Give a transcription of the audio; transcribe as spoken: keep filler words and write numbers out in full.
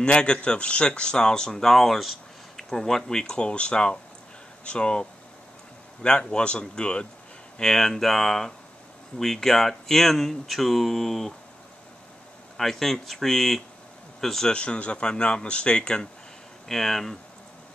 Negative six thousand dollars for what we closed out. So that wasn't good. And uh, we got into, I think, three positions, if I'm not mistaken, and